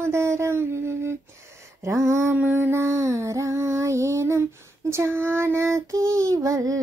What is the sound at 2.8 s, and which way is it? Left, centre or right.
Female singing, right.